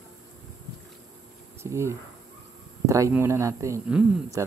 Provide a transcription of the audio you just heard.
Sige. Try muna natin. Sarap.